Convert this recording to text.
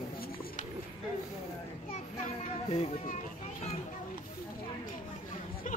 ठीक है।